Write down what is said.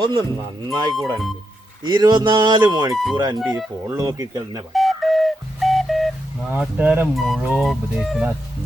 ഒന്ന് നന്നായിക്കൂടെ എനിക്ക്. 24 മണിക്കൂർ എന്റെ ഈ ഫോണിൽ നോക്കിക്കൽ തന്നെ പണി. നാട്ടുകാരെ മുഴുവൻ ഉപദേശിക്കുന്ന.